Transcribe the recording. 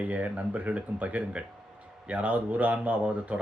நண்பர்களுக்கும் பகிருங்கள். யாராவது ஒரு ஆன்மாவாவது.